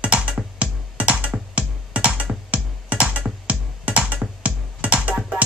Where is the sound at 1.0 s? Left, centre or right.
Right.